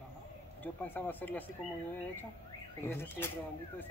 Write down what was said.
Yo pensaba hacerle así como yo he hecho, que le hice así redondito.